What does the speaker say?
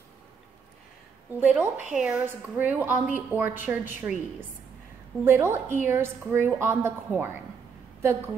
Little pears grew on the orchard trees. Little ears grew on the corn. The